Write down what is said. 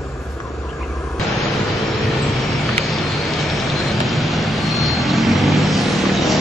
(no speech)